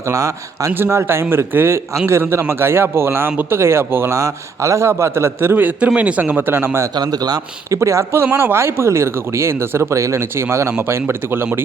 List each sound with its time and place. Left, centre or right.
0.0 s a man's voice: right
6.9 s a man's voice: right
7.8 s speech: right